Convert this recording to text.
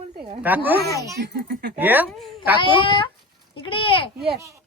टाकू ये टाकू. इकडे ये.